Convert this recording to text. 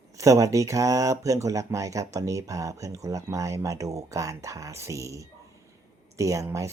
สวัสดีครับเพื่อนคนรักไม้ครับวันนี้พาเพื่อนคนรักไม้มาดูการทาสี เตียงไม้